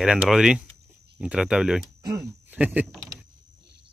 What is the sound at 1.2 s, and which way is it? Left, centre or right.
Speech, centre.